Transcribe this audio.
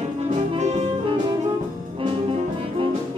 (no speech)